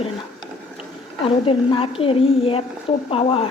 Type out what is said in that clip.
না। আর ওদের নাকেরই এত পাওয়ার।